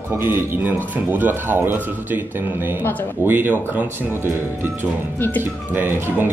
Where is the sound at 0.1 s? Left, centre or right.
Right.